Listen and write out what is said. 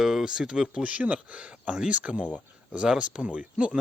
світових площинах англійська мова зараз панує. Ну,